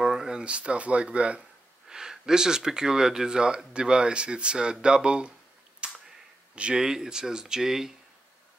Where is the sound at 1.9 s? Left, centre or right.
Centre.